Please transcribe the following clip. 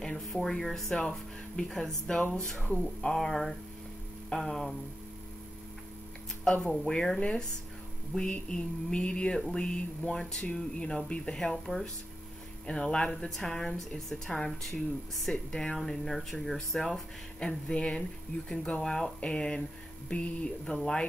and for yourself, because those who are of awareness, we immediately want to, be the helpers. And a lot of the times it's the time to sit down and nurture yourself, and then you can go out and be the light.